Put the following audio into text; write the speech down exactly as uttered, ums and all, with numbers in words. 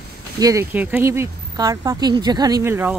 ये देखिए, कहीं भी कार पार्किंग जगह नहीं मिल रहा।